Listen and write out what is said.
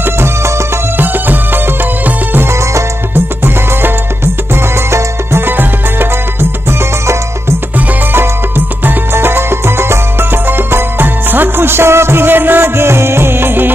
साकू शौक है नागे।